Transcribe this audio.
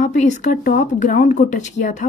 पे इसका top ground को टच किया था।